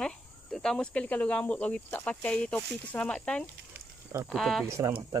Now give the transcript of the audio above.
Terutama sekali kalau rambut, kalau kita tak pakai topi keselamatan. Apa topi keselamatan?